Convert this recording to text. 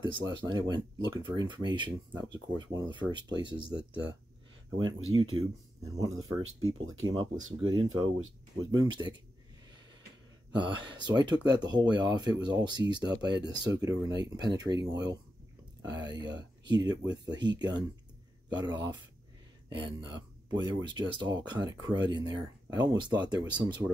This last night I went looking for information. That was, of course, one of the first places that I went was YouTube, and one of the first people that came up with some good info was Boomstick. So I took that the whole way off. It was all seized up. I had to soak it overnight in penetrating oil. I heated it with the heat gun, got it off, and boy, there was just all kind of crud in there. I almost thought there was some sort